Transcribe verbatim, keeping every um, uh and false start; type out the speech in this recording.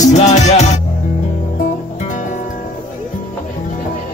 Playa.